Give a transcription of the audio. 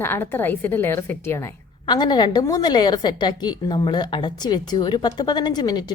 അടുത്ത റൈസിന്റെ layer set ചെയ്യണേ. അങ്ങനെ 2-3 ലെയർ സെറ്റാക്കി നമ്മൾ അടച്ചു വെച്ചു. ഒരു 10-15 മിനിറ്റ്.